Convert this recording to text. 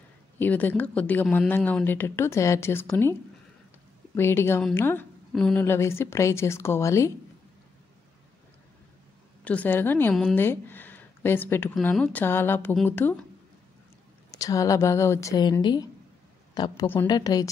ఈ విధంగా కొద్దిగా మందంగా ఉండేటట్టు తయారు చేసుకుని వేడిగా ఉన్న నూనెలో వేసి ఫ్రై చేసుకోవాలి. చూసారుగా, నేను ముందే వేసి పెట్టుకున్నాను. చాలా పొంగుతూ చాలా బాగా వచ్చాయండి. తప్పకుండా ట్రై.